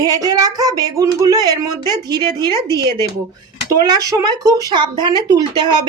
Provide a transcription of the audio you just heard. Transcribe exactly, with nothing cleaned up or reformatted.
ভেজে রাখা বেগুনগুলো এর মধ্যে ধীরে ধীরে দিয়ে দেব। তোলার সময় খুব সাবধানে তুলতে হবে।